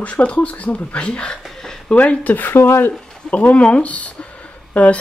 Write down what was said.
Je sais pas trop parce que sinon on peut pas lire. White Floral Romance.